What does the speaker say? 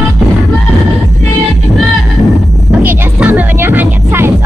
Okay, just tell me when your hand gets tired so